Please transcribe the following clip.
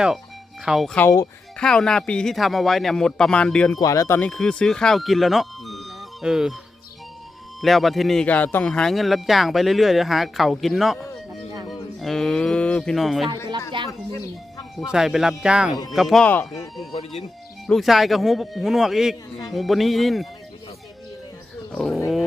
ว ข้าวนาปีที่ทำเอาไว้เนี่ยหมดประมาณเดือนกว่าแล้ว ตอนนี้คือซื้อข้าวกินแล้วเนาะ เออ แล้วบัดทีนี้ก็ต้องหาเงินรับจ้างไปเรื่อยๆ เดี๋ยวหาข้าวกินเนาะ เออ พี่น้องเอ้ย ไปรับจ้างคุมื้อนี้ ลูกชายไปรับจ้างกับพ่อ หูบ่ได้ยิน ลูกชายก็หูหนวกอีก หูบ่ได้ยิน โอ้